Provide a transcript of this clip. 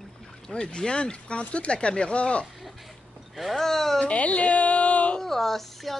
Oui, Diane, tu prends toute la caméra. Hello! Hello! Ah, si on